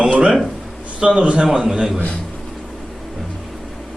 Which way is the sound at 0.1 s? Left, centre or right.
Right.